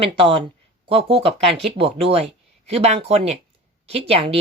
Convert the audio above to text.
เป็นตอนควบคู่กับการคิดบวกด้วย คือบางคนเนี่ยคิดอย่างเดียว